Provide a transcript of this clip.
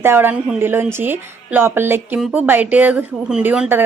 తేవడానికి హుండీలోంచి లోపల లెక్కింపు, బయట హుండీ ఉంటుంది.